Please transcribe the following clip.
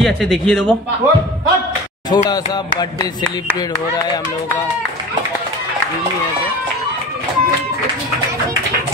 আছে, দেখিয়ে দেবো। थोड़ा सा बर्थडे सेलिब्रेट हो रहा है हम लोगों का।